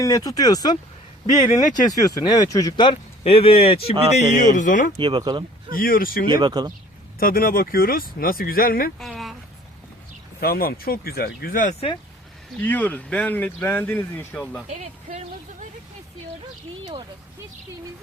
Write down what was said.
Elinle tutuyorsun. Bir elinle kesiyorsun. Evet çocuklar. Evet, şimdi de Aferin. yiyoruz onu. Ye bakalım. Yiyoruz şimdi. Ye bakalım. Tadına bakıyoruz. Nasıl, güzel mi? Evet. Tamam, çok güzel. Güzelse yiyoruz. Beğendiniz inşallah. Evet, kırmızıları kesiyoruz, yiyoruz. Kestiğimizi